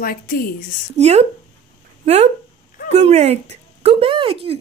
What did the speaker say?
Like these. Yep. Yep. Correct. Go back.